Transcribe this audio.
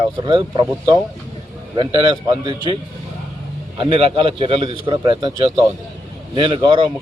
అవసరం లేదు. ప్రభుత్వం వెంటనే స్పందించి అన్ని రకాల చర్యలు తీసుకునే ప్రయత్నం చేస్తూ ఉంది. నేను గౌరవ.